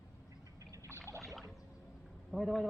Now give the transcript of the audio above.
Давай, давай, давай.